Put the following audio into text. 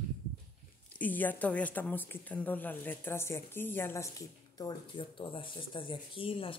Y ya todavía estamos quitando las letras de aquí. Ya las quitó el tío todas estas de aquí. Las